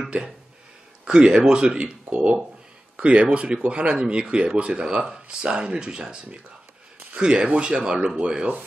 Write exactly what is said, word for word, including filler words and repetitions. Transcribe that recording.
때 그 에봇을 입고 그 에봇을 입고 하나님이 그 에봇에다가 사인을 주지 않습니까? 그 에봇이야말로 뭐예요?